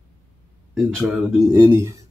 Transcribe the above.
In trying to do any